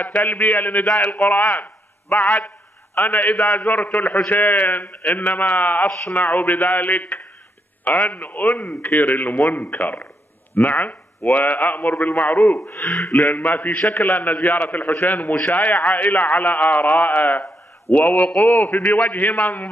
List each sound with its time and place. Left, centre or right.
0.0 s a man's voice: left